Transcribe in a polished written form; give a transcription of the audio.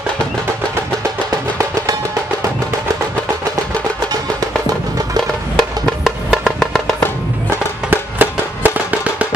(no speech)